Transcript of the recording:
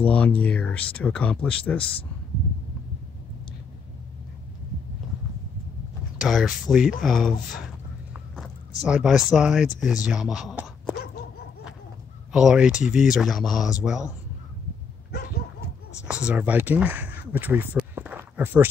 Long years to accomplish this. Entire fleet of side-by-sides is Yamaha. All our ATVs are Yamaha as well. So this is our Viking, which we our first